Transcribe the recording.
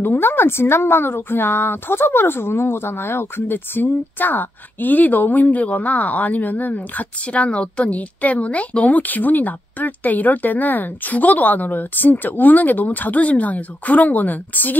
농담 반 진담 반으로 그냥 터져버려서 우는 거잖아요. 근데 진짜 일이 너무 힘들거나 아니면은 같이 일하는 어떤 일 때문에 너무 기분이 나쁠 때 이럴 때는 죽어도 안 울어요. 진짜 우는 게 너무 자존심 상해서. 그런 거는 지기.